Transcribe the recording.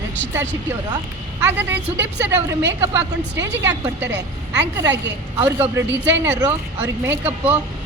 ರಕ್ಷಿತಾ ಶೆಟ್ಟಿ ಅವರು. ಹಾಗಾದರೆ ಸುದೀಪ್ ಸರ್ ಅವರು ಮೇಕಪ್ ಹಾಕೊಂಡು ಸ್ಟೇಜಿಗೆ ಯಾಕೆ ಬರ್ತಾರೆ ಆ್ಯಂಕರ್ ಆಗಿ? ಅವ್ರಿಗೊಬ್ರು ಡಿಸೈನರು, ಅವ್ರಿಗೆ ಮೇಕಪ್ಪು.